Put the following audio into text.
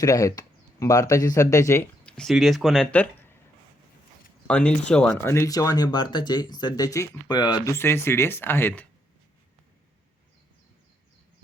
आहेत. भारताचे सध्याचे CDS कोण आहेत? तर अनिल चौहान. अनिल चौहान हे भारताचे सध्याचे दुसरे CDS आहेत.